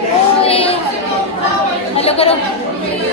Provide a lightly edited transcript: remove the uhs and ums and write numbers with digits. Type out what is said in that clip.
Hello करो।